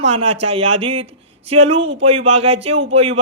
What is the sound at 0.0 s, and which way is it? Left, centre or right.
Speech, right.